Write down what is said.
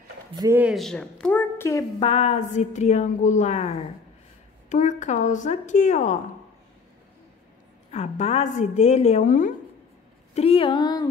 Veja, por que base triangular? Por causa aqui, ó. A base dele é um triângulo.